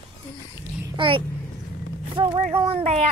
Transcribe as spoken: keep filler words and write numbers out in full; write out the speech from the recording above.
Alright, so we're going back.